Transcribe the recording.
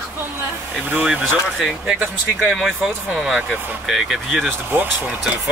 Gevonden. Ik bedoel je bezorging. Ja, ik dacht misschien kan je een mooie foto van me maken even. Oké, ik heb hier dus de box voor mijn telefoon.